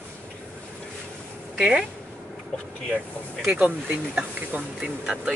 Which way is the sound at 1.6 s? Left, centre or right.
Centre.